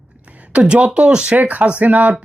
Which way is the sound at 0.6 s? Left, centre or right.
Centre.